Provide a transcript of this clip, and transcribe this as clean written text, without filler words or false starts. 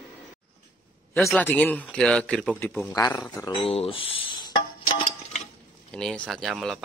Ya, setelah dingin gearbox dibongkar, terus ini saatnya melepas.